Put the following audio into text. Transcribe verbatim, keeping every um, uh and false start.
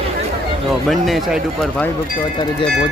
તો બંને સાઈડ ઉપર ભાઈ ભક્તો અત્યારે જે ભોજન.